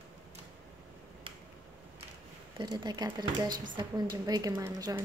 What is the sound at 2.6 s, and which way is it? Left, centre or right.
Speech, centre.